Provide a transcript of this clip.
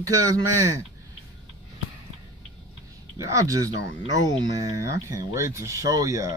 Cause, man, I just don't know, man. I can't wait to show y'all.